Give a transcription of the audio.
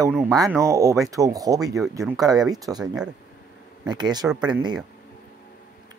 A un humano o ves tú a un hobbit. Yo nunca lo había visto, señores. Me quedé sorprendido.